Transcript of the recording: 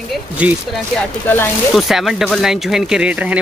जी। इस तरह के आर्टिकल आएंगे। तो 799 जो है इनके रेट रहने।